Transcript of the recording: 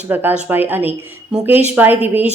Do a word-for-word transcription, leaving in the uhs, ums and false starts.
પ્રકાશભાઈ અને મુકેશભાઈ દિવેશ.